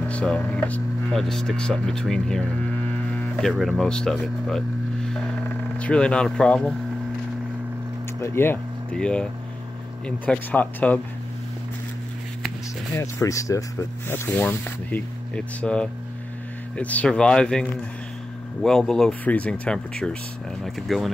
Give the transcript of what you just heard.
So you can just probably just stick something between here and get rid of most of it, but it's really not a problem. But yeah, the Intex hot tub, yeah, it's pretty stiff, but that's warm. The heat, it's surviving well below freezing temperatures, and I could go in